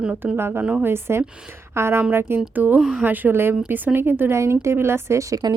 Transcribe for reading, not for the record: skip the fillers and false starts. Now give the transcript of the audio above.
নতুন লাগানো হয়েছে। আর আমরা কিন্তু আসলে পিছনে কিন্তু ডাইনিং টেবিল আছে, সেখানে।